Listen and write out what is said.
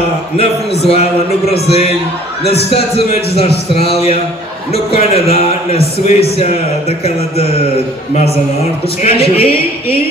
Na Venezuela, no Brasil, nos Estados Unidos da Austrália, no Canadá, na Suíça, daquela de mais a norte. E.